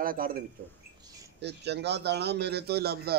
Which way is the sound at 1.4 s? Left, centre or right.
Right.